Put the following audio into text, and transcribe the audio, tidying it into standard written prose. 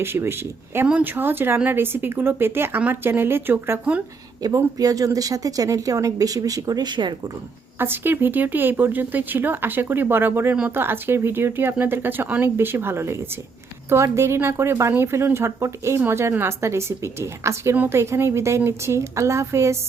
বেশি বেশি। এমন সহজ রান্নার রেসিপিগুলো পেতে আমার চ্যানেলে চোখ রাখুন এবং প্রিয়জনদের সাথে চ্যানেলটি অনেক বেশি বেশি করে শেয়ার করুন। আজকের ভিডিওটি এই পর্যন্তই ছিল। আশা করি বরাবরের মতো আজকের ভিডিওটি আপনাদের কাছে অনেক বেশি ভালো লেগেছে। তো আর দেরি না করে বানিয়ে ফেলুন ঝটপট এই মজার নাস্তা রেসিপিটি। আজকের মতো এখানেই বিদায় নিচ্ছি। আল্লাহ হাফেজ।